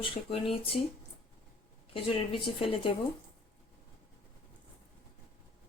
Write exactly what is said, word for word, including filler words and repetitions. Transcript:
পরিষ্কার করে নিয়েছি। খেজুরের বিচি ফেলে দেব।